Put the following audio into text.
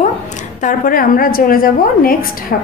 তারপরে আমরা চলে যাব নেক্সট।